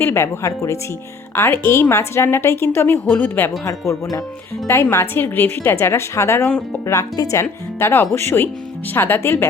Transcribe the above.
তেল ব্যবহার করেছি। আর এই মাছ রান্নাটাই কিন্তু আমি হলুদ ব্যবহার করব না, তাই মাছের গ্রেভিটা যারা সাদা রং রাখতে চান তারা অবশ্যই সাদা তেল।